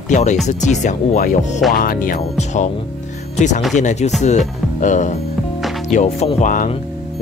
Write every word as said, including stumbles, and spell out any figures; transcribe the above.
雕的也是吉祥物啊，有花鸟虫，最常见的就是呃有凤凰。